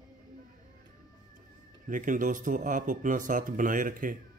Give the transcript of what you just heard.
लेकिन दोस्तों, आप अपना साथ बनाए रखें।